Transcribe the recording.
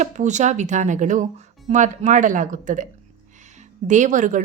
ಪೂಜಾ ವಿಧಾನಗಳು ಮಾಡಲಾಗುತ್ತದೆ. ದೇವರುಗಳು.